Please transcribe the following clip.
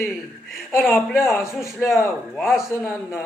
आणि आपल्या आसुसल्या वासनांना.